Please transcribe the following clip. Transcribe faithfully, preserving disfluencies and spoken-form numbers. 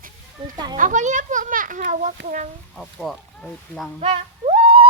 Ako niya po mahawak ng Opo, wait lang. Ma- Woo!